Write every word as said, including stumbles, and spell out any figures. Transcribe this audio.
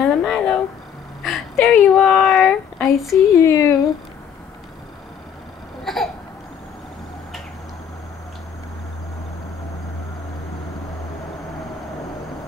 Milo, Milo. There you are. I see you.